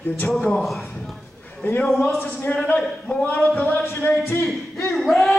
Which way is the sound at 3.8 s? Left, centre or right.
Left.